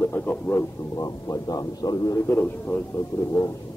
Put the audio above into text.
I got Rose from Milan and played that, and it sounded really good. I was surprised how good it was.